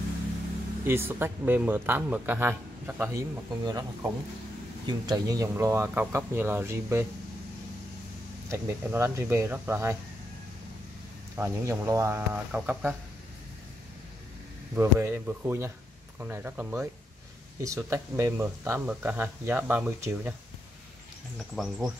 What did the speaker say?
Isotech BM8 MK2 rất là hiếm mà con người rất là khủng, chuyên trị những dòng loa cao cấp như là JB, đặc biệt em nó đánh JB rất là hay, và những dòng loa cao cấp khác. Vừa về em vừa khui nha, con này rất là mới. Isotech BM8 MK2 giá 30 triệu nha. Là bằng vui.